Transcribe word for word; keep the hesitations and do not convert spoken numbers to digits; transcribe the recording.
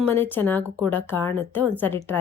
ತುಂಬಾ ಚೆನ್ನಾಗೂ ಕೂಡ ಕಾಣುತ್ತೆ. ಒಂದ್ಸರಿ ಟ್ರೈ.